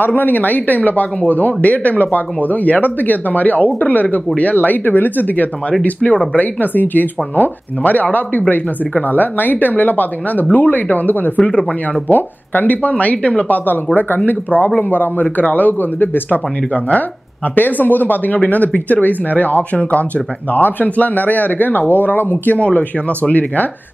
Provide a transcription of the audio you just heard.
நார்மலாக நீங்கள் நைட் டைமில் பார்க்கும்போதும் டே டைமில் பார்க்கும்போதும் இடத்துக்கு ஏற்ற மாதிரி அவுட்டரில் இருக்கக்கூடிய லைட் வெளிச்சத்துக்கு ஏற்ற மாதிரி டிஸ்பிளேயோட பிரைட்னஸையும் சேஞ்ச் பண்ணும். இந்த மாதிரி அடாப்டிவ் பிரைட்னஸ் இருக்கனால நைட் டைம்ல பார்த்தீங்கன்னா இந்த ப்ளூ லைட்டை வந்து கொஞ்சம் ஃபில்டர் பண்ணி அனுப்பும். கண்டிப்பாக நைட் டைமில் பார்த்தாலும் கூட கண்ணுக்கு ப்ராப்ளம் வராமல் இருக்கிற அளவுக்கு வந்துட்டு பெஸ்ட்டாக பண்ணியிருக்காங்க. நான் பேசும்போதும் பார்த்தீங்க அப்படின்னா இந்த பிக்சர் வைஸ் நிறைய ஆப்ஷனும் காமிச்சிருப்பேன். இந்த ஆப்ஷன்ஸ்லாம் நிறையா இருக்குது. நான் ஓவராலாக முக்கியமாக உள்ள விஷயம் தான் சொல்லியிருக்கேன்.